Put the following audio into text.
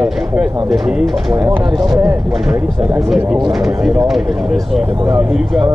Did he, when Brady said that, did he turn around at all, or did he just skip around?